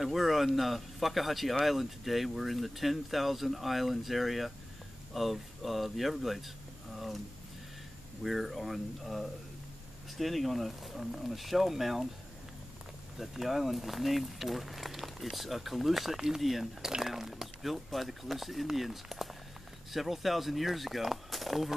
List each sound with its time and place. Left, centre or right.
0.0 s speech: centre
8.2 s speech: centre
13.2 s speech: centre